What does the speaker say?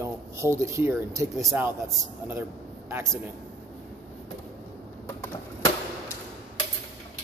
Don't hold it here and take this out. That's another accident.